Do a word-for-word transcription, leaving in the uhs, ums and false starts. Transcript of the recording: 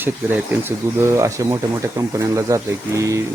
शेतकरी आहेत त्यांचं दूध अशा मोठ्या मोठ्या कंपन्यांना जातं की.